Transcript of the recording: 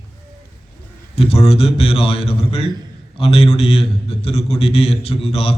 இப்பொழுது பேராயர் அவர்கள் அன்னையினுடைய இந்த திருக்கொடியை ஏற்றுகின்றார்.